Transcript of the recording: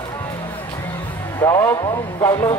Đó, giao lưu.